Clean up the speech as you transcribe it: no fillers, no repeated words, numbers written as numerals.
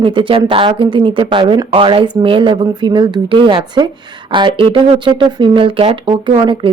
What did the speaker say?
নিতে চান তারাও কিন্তু নিতে পারবেন। অরাইজ মেল এবং ফিমেল দুইটাই আছে। আর এটা হচ্ছে একটা ফিমেল ক্যাট, ওকে অনেক।